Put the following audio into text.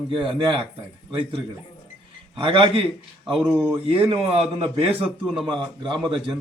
ಅನ್ಯಾಯ ಆಗ್ತಾ ಇದೆ ರೈತರುಗಳಿಗೆ. ಹಾಗಾಗಿ ಅವರು ಏನು ಅದನ್ನು ಬೇಸತ್ತು ನಮ್ಮ ಗ್ರಾಮದ ಜನರು.